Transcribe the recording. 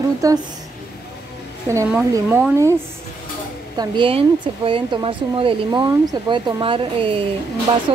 Frutas, tenemos limones, también se pueden tomar zumo de limón, se puede tomar un vaso.